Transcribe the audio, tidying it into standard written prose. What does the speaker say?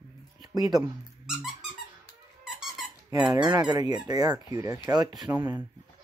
Squeeze them. Yeah, they're not gonna get, they are cute, actually. I like the snowman.